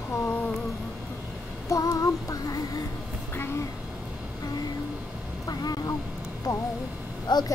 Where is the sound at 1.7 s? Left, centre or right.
Left.